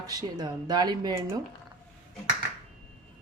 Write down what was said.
ದಾಳಿಂಬೆ ಹಣ್ಣು.